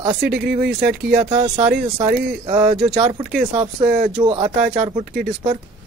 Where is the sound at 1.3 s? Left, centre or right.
Right.